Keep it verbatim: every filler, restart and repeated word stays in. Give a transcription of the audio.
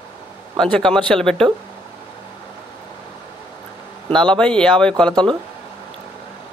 మంచి commercial bit, నలభై యాభై కొలతలు.